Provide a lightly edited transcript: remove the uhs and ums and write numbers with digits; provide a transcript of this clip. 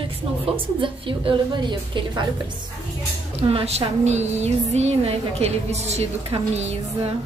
Que se não fosse um desafio, eu levaria, porque ele vale o preço. Uma chamise, né, que é aquele vestido camisa.